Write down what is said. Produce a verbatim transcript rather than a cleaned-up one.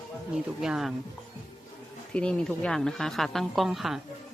มีทุกอย่าง ที่นี่มีทุกอย่างนะคะ ขาตั้งกล้องค่ะ